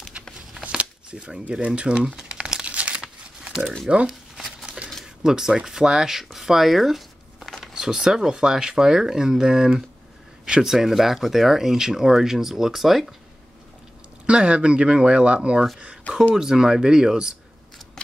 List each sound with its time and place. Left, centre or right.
0.2 s a sound: right
1.1 s speech: right
2.1 s crumpling: right
3.0 s crumpling: right
3.9 s speech: centre
4.5 s a sound: centre
5.0 s speech: centre
7.6 s a sound: centre
8.3 s speech: centre
14.2 s speech: right
16.3 s speech: centre